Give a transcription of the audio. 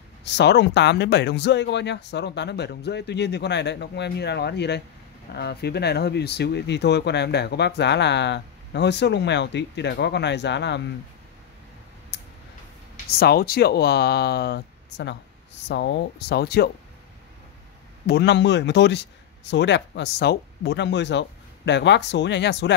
6 đồng 8 đến 7 đồng rưỡi các bác nhá, 6 đồng 8 đến 7 đồng rưỡi. Tuy nhiên thì con này đấy nó cũng em như đã nói gì đây, phía bên này nó hơi bị xíu thì thôi con này em để các bác giá là nó hơi xước lông mèo tí, thì để các bác con này giá là 6 triệu sao nào, 6 triệu 450 mà thôi đi, số đẹp 6 450 6 để các bác số này nhá, số đẹp.